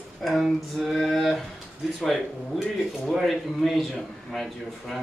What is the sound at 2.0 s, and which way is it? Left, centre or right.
A man's voice, centre.